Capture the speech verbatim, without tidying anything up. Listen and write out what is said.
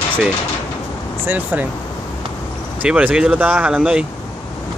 Sí. Ese es el freno. Sí, por eso que yo lo estaba jalando ahí.